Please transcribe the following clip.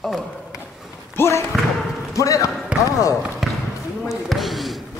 Oh. Put it up. Put it up. Oh.